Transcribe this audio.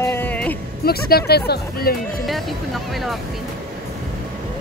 ما كنتش كنقيسها في اللون. فين كنا قبيلة واقفين.